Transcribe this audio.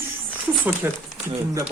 Şu soket tipinde.